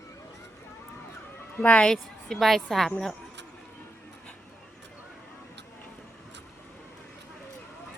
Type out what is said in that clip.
สิบ่าย 3แล้ว